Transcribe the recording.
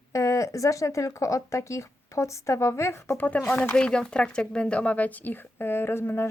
Zacznę tylko od takich podstawowych, bo potem one wyjdą w trakcie, jak będę omawiać ich rozmnażanie.